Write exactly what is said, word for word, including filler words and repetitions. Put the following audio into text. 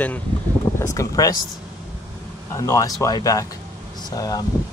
Has compressed a nice way back. So um,